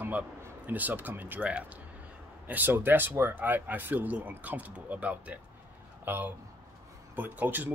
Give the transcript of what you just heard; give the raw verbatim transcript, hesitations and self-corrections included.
Come up in this upcoming draft. And so that's where I, I feel a little uncomfortable about that. Um, but coaches move.